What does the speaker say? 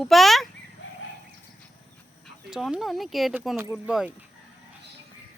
உப்பா சொன்ன உடனே கேட்டுக்கணும். Good boy.